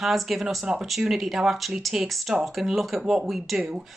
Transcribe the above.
Has given us an opportunity to actually take stock and look at what we do.